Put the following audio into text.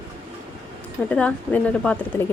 എന്നിട്ട് ഇതാ ഇതിനൊരു പാത്രത്തിലേക്ക്.